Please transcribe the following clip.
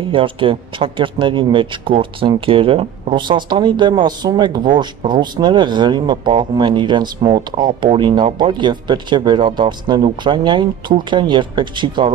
Իհարկե, չակերտների մեջ գործընկերը։ Ռուսաստանի դեմ ասում եք, որ ռուսները Ղրիմը պահում են իրենց մոտ ապօրինաբար եւ պետք է վերադարձնեն Ուկրաինային, Թուրքիան երբեք չի կարող։